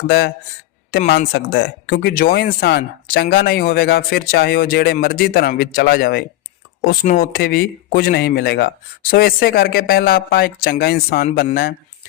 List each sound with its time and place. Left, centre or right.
0.1 s speech: left